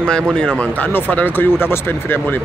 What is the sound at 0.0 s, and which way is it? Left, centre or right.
Speech, centre.